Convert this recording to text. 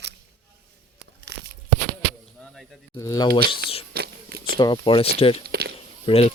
লাউয়াছড়া ফরেস্টের রেল।